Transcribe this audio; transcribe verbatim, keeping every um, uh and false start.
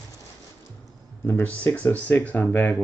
Number six of six on bag.